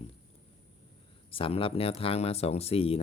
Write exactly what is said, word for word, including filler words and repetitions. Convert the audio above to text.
สำหรับแนวทางมา สองสี่